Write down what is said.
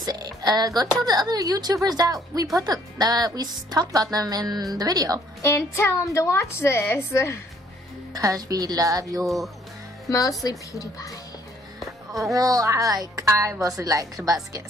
Go tell the other YouTubers that we talked about them in the video. And tell them to watch this. 'Cause we love you. Mostly PewDiePie. Well, I mostly like Tobuscus.